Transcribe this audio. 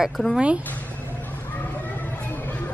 Couldn't we?